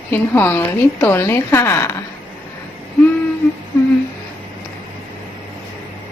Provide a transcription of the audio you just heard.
เห็นห้องแล้วรีบตนเลยค่ะ